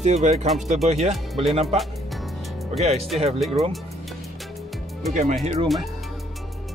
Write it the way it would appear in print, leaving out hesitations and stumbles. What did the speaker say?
Still very comfortable here. Boleh nampak? Okay, I still have leg room. Look at my headroom, eh.